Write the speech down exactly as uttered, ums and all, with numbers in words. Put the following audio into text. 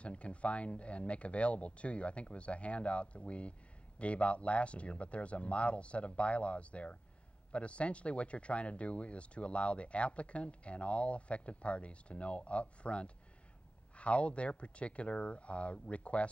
And can find and make available to you. I think it was a handout that we gave out last year, but there's a model set of bylaws there. But essentially what you're trying to do is to allow the applicant and all affected parties to know up front how their particular uh, request.